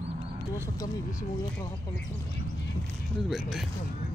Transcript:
Voy a sacar mi bici, voy a trabajar para el otro lado. Pues vete.